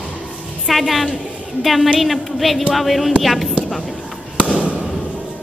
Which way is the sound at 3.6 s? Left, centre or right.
Centre.